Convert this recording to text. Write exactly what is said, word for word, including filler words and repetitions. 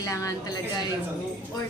Kailangan talaga yung buhok or